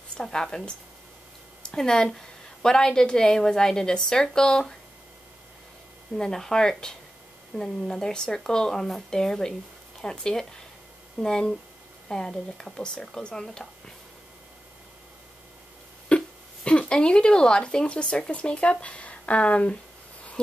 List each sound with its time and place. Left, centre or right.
0.2 s speech: centre
6.1 s speech: centre
16.1 s a sound: left
16.6 s speech: centre